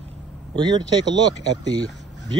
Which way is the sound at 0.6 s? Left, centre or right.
Centre.